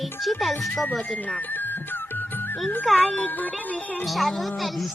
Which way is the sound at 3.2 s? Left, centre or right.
Left.